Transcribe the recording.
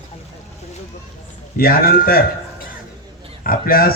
यानंतर आपल्या.